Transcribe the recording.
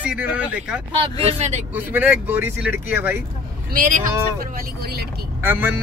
Scene उन्होंने देखा। हाँ, फिर मैं देखती। उसमें ना एक गोरी सी लड़की है भाई, मेरे हम सफर वाली गोरी लड़की। अमन।